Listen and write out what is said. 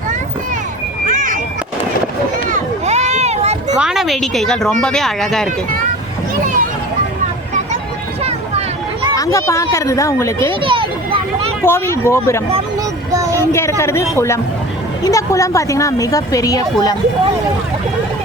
வான வேடிக்கைகள் ரொம்பவே அழகாக இருக்குது. அங்கே பார்க்கறது தான் உங்களுக்கு கோவில் கோபுரம். இங்கே இருக்கிறது குளம். இந்த குளம் பார்த்தீங்கன்னா மிகப்பெரிய குளம்.